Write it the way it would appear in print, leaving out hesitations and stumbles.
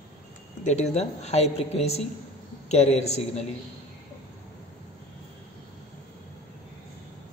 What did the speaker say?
That is the high frequency carrier signaling.